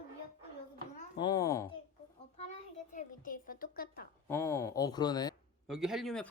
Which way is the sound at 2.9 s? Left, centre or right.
Left.